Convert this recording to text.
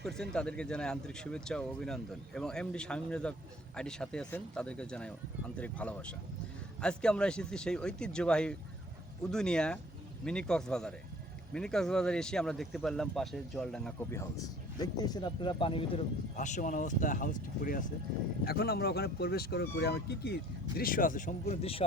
করছেন তাদেরকে জানাই আন্তরিক শুভেচ্ছা ও অভিনন্দন, এবং এমডি শামীম রেজা আইডির সাথে আছেন তাদেরকে জানাই আন্তরিক ভালোবাসা। আজকে আমরা এসেছি সেই ঐতিহ্যবাহী উধুনিয়া মিনি কক্সবাজারে। মিনি কক্সবাজারে এসে আমরা দেখতে পারলাম পাশে জলডাঙ্গা কফি হাউস। দেখতে এসেছেন আপনারা, পানির ভিতরে ভাসমান অবস্থায় হাউসটি পড়ে আছে। এখন আমরা ওখানে প্রবেশ করে আমরা কী কী দৃশ্য আছে সম্পূর্ণ দৃশ্য।